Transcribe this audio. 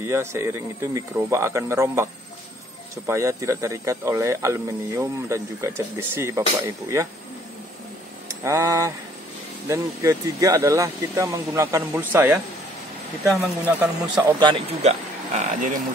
Seiring itu mikroba akan merombak supaya tidak terikat oleh aluminium dan juga zat besi Bapak Ibu ya. Dan ketiga adalah kita menggunakan mulsa ya. Kita menggunakan mulsa organik juga. Jadi